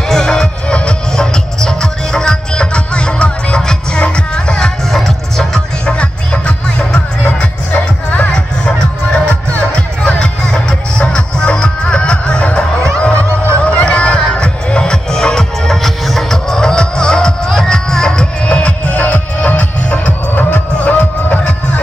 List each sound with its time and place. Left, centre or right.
0.1 s music: centre